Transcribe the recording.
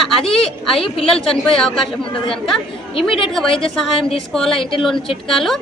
అది అయి పిల్లలు చనిపోయే అవకాశం ఉంటుంది కనుక ఇమీడియట్గా వైద్య సహాయం తీసుకోవాలా. ఇంటిలోని చిట్కాలు.